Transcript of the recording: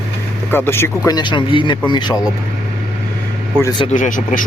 Така дощику, звісно, б їй не помішало б. Хочеться дуже, щоб пройшов.